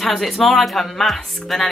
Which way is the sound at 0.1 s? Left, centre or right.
Centre.